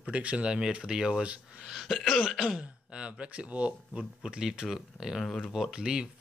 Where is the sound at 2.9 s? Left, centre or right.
Right.